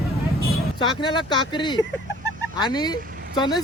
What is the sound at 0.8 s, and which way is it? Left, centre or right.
Speech, centre.